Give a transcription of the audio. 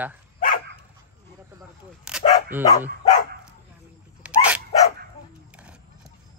Hirap to barko.